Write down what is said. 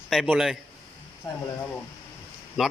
เต็มหมดเลย ใช่หมดเลยครับผม น็อต